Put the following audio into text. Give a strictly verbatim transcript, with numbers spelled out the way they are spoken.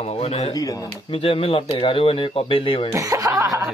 ဝနေမိကျမလတေကရဝနေကောဘေလေးဝဲ။